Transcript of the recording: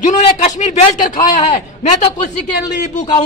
जिन्होंने कश्मीर बेच कर खाया है। मैं तो कुर्सी के लिए भूखा हूँ।